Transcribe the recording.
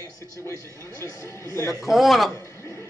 Situation. He just He's in the corner.